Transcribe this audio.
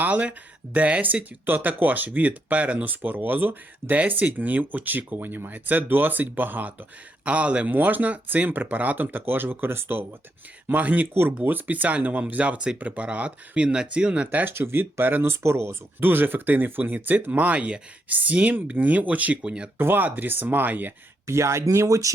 Але 10, то також від пероноспорозу 10 днів очікування має. Це досить багато. Але можна цим препаратом також використовувати. Магнікур Бут, спеціально вам взяв цей препарат, він націлений на те, що від пероноспорозу. Дуже ефективний фунгіцид, має 7 днів очікування. Квадріс має 5 днів очікування.